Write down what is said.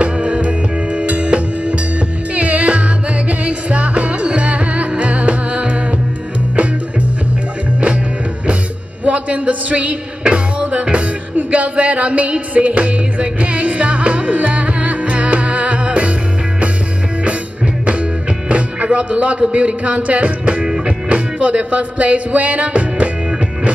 Yeah, I'm a gangster of love. Walked in the street, all the girls that I meet say he's a gangster of love. I robbed the local beauty contest for their first place winner.